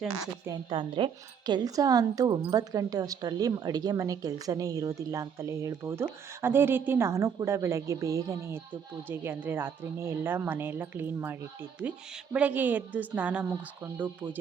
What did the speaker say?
ಅನಿಸುತ್ತೆ ಅಂತ ಅಂದರೆ, ಕೆಲಸ ಅಂತೂ 9 ಗಂಟೆ ಅಷ್ಟರಲ್ಲಿ ಅಡುಗೆ ಮನೆ ಕೆಲಸನೇ ಇರೋದಿಲ್ಲ ಅಂತಲೇ ಹೇಳ್ಬೋದು. ಅದೇ ರೀತಿ ನಾನು ಕೂಡ ಬೆಳಗ್ಗೆ ಬೇಗನೆ ಎದ್ದು ಪೂಜೆಗೆ, ಅಂದರೆ ರಾತ್ರಿಯೇ ಎಲ್ಲ ಮನೆಯೆಲ್ಲ ಕ್ಲೀನ್ ಮಾಡಿಟ್ಟಿದ್ವಿ. ಬೆಳಗ್ಗೆ ಎದ್ದು ಸ್ನಾನ ಮುಗಿಸ್ಕೊಂಡು ಪೂಜೆ.